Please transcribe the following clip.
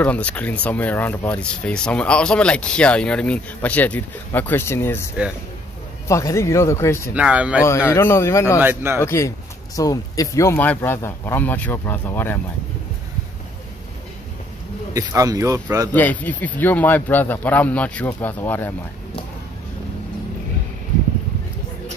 On the screen somewhere around about his face, somewhere like here, you know what I mean? But yeah, dude, my question is, Yeah. Fuck, I think you know the question. Nah, I might not. You don't know, you might not. I might not. Okay, so if you're my brother, but I'm not your brother, what am I? If I'm your brother. Yeah, if you're my brother, but I'm not your brother, what am I?